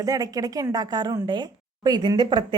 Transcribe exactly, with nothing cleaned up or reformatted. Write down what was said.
ഇത് ഇടയ്ക്കിടയ്ക്ക് ഉണ്ടാക്കാറുണ്ട്. അപ്പോൾ ഇതിന്റെ പ്രത്യേകത.